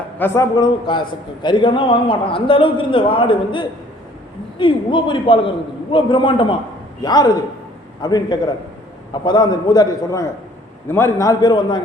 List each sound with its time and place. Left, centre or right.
0.2 s a man's voice: centre